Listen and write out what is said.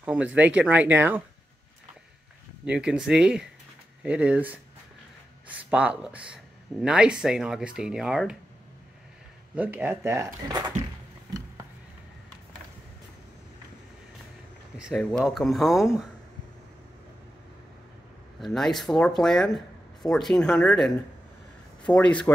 Home is vacant right now. You can see it is spotless. Nice St. Augustine yard. Look at that. We say welcome home. A nice floor plan, 1,440 square.